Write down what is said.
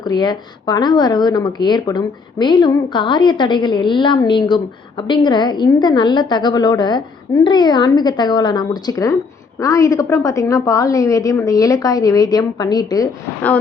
பண வரவு நமக்கு ஏற்படும். மேலும் காரிய தடைகள் எல்லாம் நீங்கும் அப்படிங்கிற இந்த நல்ல தகவலோட இன்றைய ஆன்மீக தகவலை நான் முடிச்சுக்கிறேன். நான் இதுக்கப்புறம் பார்த்திங்கன்னா பால் நைவேத்தியம், இந்த ஏலக்காய் நைவேத்தியம் பண்ணிவிட்டு நான்.